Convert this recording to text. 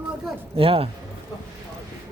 Yeah.